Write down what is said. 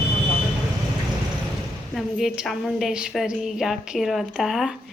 ನಮಗೆ ಚಾಮುಂಡೇಶ್ವರಿಗೆ ಹಾಕಿರುವಂತಹ.